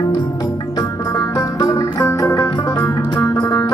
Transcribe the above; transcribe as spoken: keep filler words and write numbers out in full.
(no speech)